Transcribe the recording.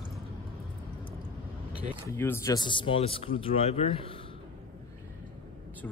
Okay, so use just a small screwdriver to